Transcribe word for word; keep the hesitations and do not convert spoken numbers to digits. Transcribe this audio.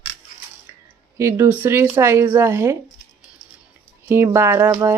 ही दुसरी साईज आहे, ही बारा बाय.